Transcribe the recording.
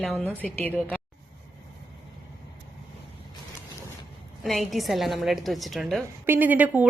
എല്ലാം ഒന്ന് സെറ്റ് ചെയ്ത് വെക്കാം. നൈറ്റീസ് എല്ലാം നമ്മൾ എടുത്ത് വെച്ചിട്ടുണ്ട്. പിന്നെ ഇതിന്റെ കൂടെ